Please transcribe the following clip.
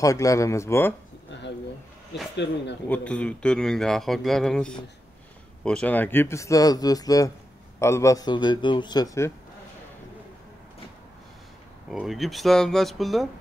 Ahoklarimiz bor. Ahok bor. 34 mingdan. 34 mingdan ahoklarimiz. Xo'sh, ana gipslar do'stlar, albastr deydi ruschasi. Gipslarimiz nechi puldan?